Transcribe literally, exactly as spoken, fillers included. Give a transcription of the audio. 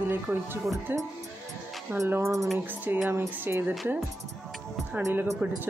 ഇതിലേക്ക് ഒഴിച്ച് കൊടുത്ത് നല്ലോണം ഒന്ന് മിക്സ് ചെയ്യുക. മിക്സ് ചെയ്തിട്ട് അടിയിലൊക്കെ പിടിച്ച്.